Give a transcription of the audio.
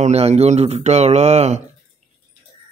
உன்னை அங்கே கொண்டு விட்டுட்டாங்களா?